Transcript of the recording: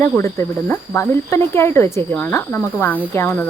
കൊടുത്ത് ഇവിടുന്ന് വിൽപ്പനയ്ക്കായിട്ട് വെച്ചേക്കുവാണ്, നമുക്ക് വാങ്ങിക്കാവുന്നതാണ്.